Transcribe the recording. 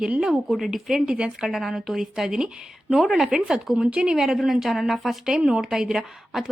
ಎಲ್ಲವೂ ಕೂಡ ಡಿಫ್ರೆಂಟ್ ಡಿಸೈನ್ಸ್ಗಳನ್ನ ನಾನು ತೋರಿಸ್ತಾ ಇದ್ದೀನಿ. ನೋಡೋಣ ಫ್ರೆಂಡ್ಸ್. ಅದಕ್ಕೂ ಮುಂಚೆ ನೀವು ಯಾರಾದರೂ ನನ್ನ ಚಾನಲ್ನ ಫಸ್ಟ್ ಟೈಮ್ ನೋಡ್ತಾ ಇದ್ದೀರಾ ಅಥವಾ